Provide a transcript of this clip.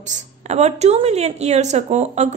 About 2 million years ago, a